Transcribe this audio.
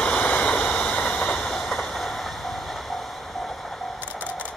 (no speech)